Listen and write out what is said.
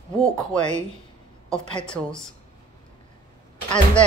walkway of petals. And